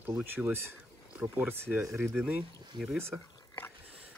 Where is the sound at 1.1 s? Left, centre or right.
Right.